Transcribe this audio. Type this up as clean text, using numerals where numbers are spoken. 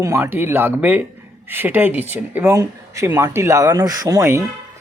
মাটি লাগবে সেটাই দিচ্ছেন এবং সেই মাটি লাগানোর সময়।